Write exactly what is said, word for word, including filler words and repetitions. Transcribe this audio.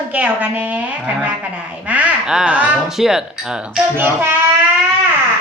แก้วกันแน่กันมาก็ได้มา อ่าเชียดอ่า สวัสดีค่ะ